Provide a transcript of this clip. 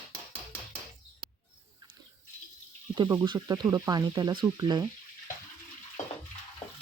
इथे बघू शकता थोडं पाणी त्याला सुटलं आहे.